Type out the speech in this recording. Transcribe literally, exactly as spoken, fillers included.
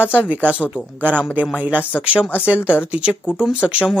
विकास होतो. घरामध्ये महिला सक्षम असेल तर तिचे कुटुंब सक्षम.